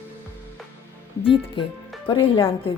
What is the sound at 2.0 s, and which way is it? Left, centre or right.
Speech, centre.